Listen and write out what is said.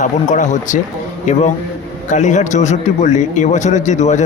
স্থাপন করা হচ্ছে এবং কালীঘাট 64 পল্লী এবছরের যে 2000।